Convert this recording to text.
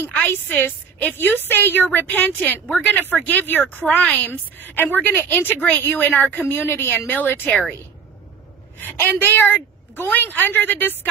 ISIS, if you say you're repentant, we're going to forgive your crimes and we're going to integrate you in our community and military. And they are going under the disguise.